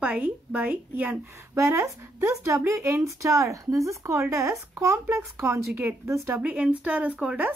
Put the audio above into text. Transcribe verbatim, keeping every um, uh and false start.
Pi by n. Whereas this W n star, this is called as complex conjugate. This W n star is called as